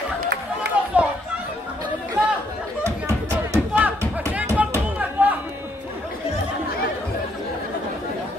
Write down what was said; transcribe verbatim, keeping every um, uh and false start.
Non lo so! Qua, qua, ma c'è qualcuno qua!